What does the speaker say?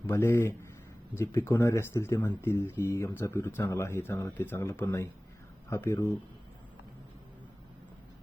भले जे पिकवणारे असतील ते म्हणतील की आमचा पेरू चांगला आहे, चांगला ते चांगला, पण नाही, हा पेरू.